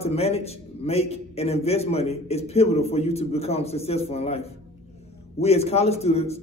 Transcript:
To manage, make, and invest money is pivotal for you to become successful in life. We as college students